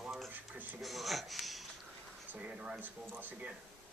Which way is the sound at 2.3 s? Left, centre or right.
Right.